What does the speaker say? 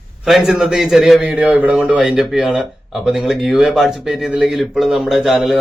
Friends, ഇന്നത്തെ ഈ ചെറിയ വീഡിയോ ഇവിടെ കൊണ്ട് വൈൻഡപ്പ് ചെയ്യാണ്. അപ്പൊ നിങ്ങൾ give away participate ചെയ്തില്ലെങ്കിൽ ഇപ്പോഴും നമ്മുടെ ചാനൽ.